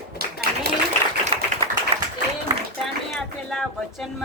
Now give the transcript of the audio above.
અને એ મોટાને આપેલા વચનમાં.